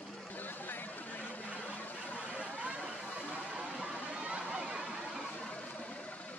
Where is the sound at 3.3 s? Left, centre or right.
Centre.